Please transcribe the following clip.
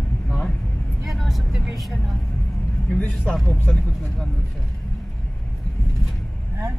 Ha? Yan o, subdivision o. Hindi siya sakop, sa likod ng ano siya. Ha?